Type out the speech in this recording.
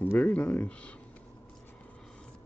Very nice.